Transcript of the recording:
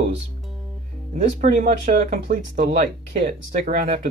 And this pretty much completes the light kit. Stick around after